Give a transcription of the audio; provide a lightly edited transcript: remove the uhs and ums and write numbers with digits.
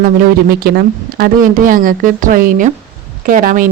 തമ്മിൽ ഒരുമിക്കണം. അത് കഴിഞ്ഞിട്ട് ഞങ്ങൾക്ക് ട്രെയിന് കയറാൻ.